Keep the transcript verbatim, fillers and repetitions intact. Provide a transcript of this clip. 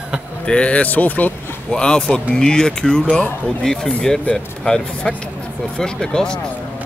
Det er så flott, og jeg har fått nye kuler, og de fungerte perfekt på første kast.